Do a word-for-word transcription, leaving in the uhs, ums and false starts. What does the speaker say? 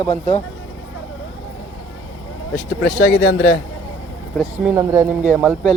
ಬಂತು. ಎಷ್ಟು ಫ್ರೆಶ್ ಆಗಿದೆ ಅಂದರೆ, ಫ್ರೆಶ್ ಮೀನು ಅಂದರೆ ನಿಮಗೆ ಮಲ್ಪೆಯಲ್ಲಿ.